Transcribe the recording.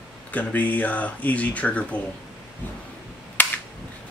It's going to be easy trigger pull.